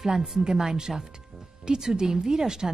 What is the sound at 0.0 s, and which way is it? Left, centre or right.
Speech, centre.